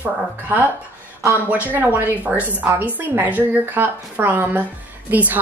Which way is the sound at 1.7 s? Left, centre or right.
Right.